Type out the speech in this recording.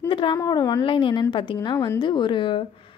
இந்த ட்ராமாவோட ஒன்லைன் என்னென்னு பார்த்தீங்கன்னா வந்து ஒரு